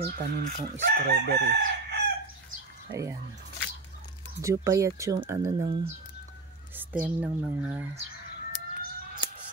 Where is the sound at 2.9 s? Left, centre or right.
Centre.